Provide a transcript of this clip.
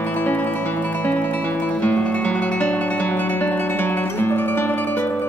(no speech)